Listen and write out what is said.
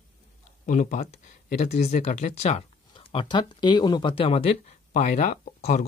অনুপাত, এটা 30 দিয়ে কাটলে 4, অর্থাৎ এই অনুপাতে আমাদের পায়রা খরগোশ।